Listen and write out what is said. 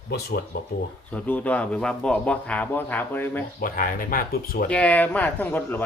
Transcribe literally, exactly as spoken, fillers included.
บ่สวดบ่ปู สวดดูตัวแบบว่าบ่บ่ถาบ่ถาบ่ได้ไหม บ่ถ่ายในมาปุ๊บสวด แกมาทั้งรถหรอ